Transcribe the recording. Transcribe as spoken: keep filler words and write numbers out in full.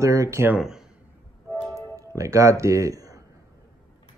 Account like I did.